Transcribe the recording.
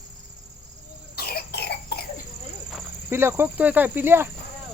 पिल्या खोकतोय काय पिल्या?